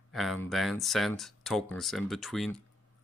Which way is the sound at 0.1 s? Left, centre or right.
Centre.